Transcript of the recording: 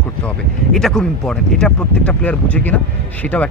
করতে হবে। এটা খুব ইম্পর্টেন্ট। এটা প্রত্যেকটা প্লেয়ার বুঝে কিনা সেটাও।